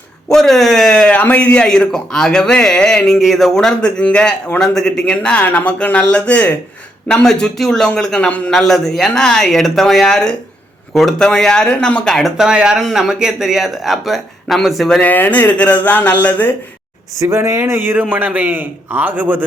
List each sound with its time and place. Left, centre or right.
0.3 s a man's voice: centre
12.4 s a man's voice: centre
15.1 s speech: left
17.2 s a man's voice: right